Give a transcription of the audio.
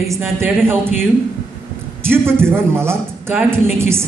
He's not there to help you. Dieu peut te rendre malade. God can make you sick.